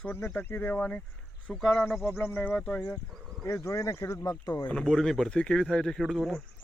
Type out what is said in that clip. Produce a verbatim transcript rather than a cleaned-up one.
છોડને ટકી રહેવાની, સુકારાનો પ્રોબ્લેમ નહીં હોતો હોય છે, એ જોઈને ખેડૂત માગતો હોય. અને બોરીની ભરતી કેવી થાય છે ખેડૂતોને?